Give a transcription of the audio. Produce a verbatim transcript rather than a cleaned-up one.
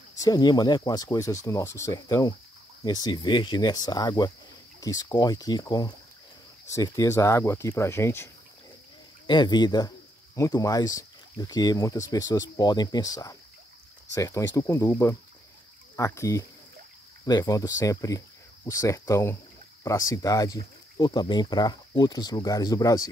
Se anima, né, com as coisas do nosso sertão, nesse verde, nessa água que escorre aqui, com certeza a água aqui pra gente é vida, muito mais do que muitas pessoas podem pensar. Sertões Tucunduba, aqui levando sempre o sertão para a cidade ou também para outros lugares do Brasil.